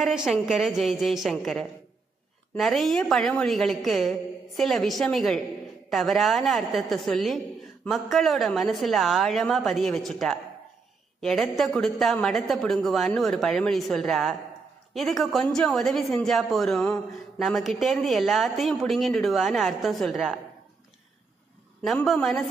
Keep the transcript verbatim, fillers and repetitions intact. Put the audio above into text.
சங்கர ஜெய ஜெய சங்கர. நிறைய பழமொழிகளுக்கு சில விஷமிகள் தவறான அர்த்தத்தை சொல்லி மக்களோட மனசுல ஆழமா பதிய வச்சுட்டா. இடத்த கொடுத்தா மடத்தை புடுங்குவான்னு ஒரு பழமொழி சொல்றா. இதுக்கு கொஞ்சம் உதவி செஞ்சா போறோம், நம்ம கிட்டேருந்து எல்லாத்தையும் புடுங்கிடுவான்னு அர்த்தம் சொல்றா. நம்ம மனசு.